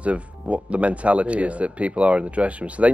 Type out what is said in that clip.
Of what the mentality is that people are in the dressing room. So they